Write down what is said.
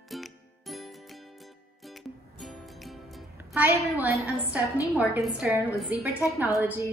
Hi everyone, I'm Stephanie Morgenstern with Zebra Technology.